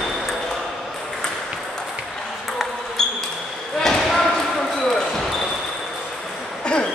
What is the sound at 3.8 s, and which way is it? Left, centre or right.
Basketball bounce, centre.